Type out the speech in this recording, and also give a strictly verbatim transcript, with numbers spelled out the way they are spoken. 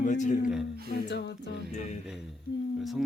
맞아요. 예. 맞아, 맞아, 맞아. 예. 예. 음. 성